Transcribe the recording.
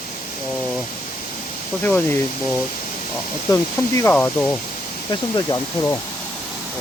소쇄원이 뭐 어떤 큰 비가 와도 훼손되지 않도록.